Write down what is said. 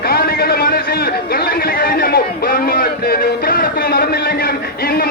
കാണികളുടെ മനസ്സിൽ വള്ളംകളി കഴിഞ്ഞ ഉത്രാടത്തിന് നടന്നില്ലെങ്കിലും ഇന്നും.